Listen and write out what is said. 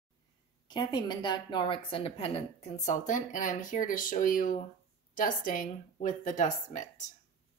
Kathy Mindock, Norwex Independent Consultant, and I'm here to show you dusting with the dust mitt.